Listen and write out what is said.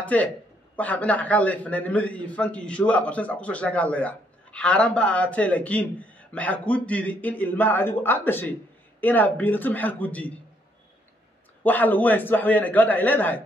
Ahaatee, waxaa dhinaca ka hadlaya fanaanimadii iyo fanki iyo showa qabsans kusoo sheegan ka hadlaya. Xaaraan ba ahaatee, laakiin maxaa kuu diiday in ilmaha adigu aad dhashay inaad biilato? Maxaa kuu diiday? Waxa lagu haysta waxa weeyaan gabadha ay leedahay.